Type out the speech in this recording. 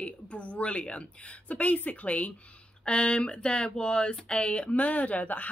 Brilliant. So basically, there was a murder that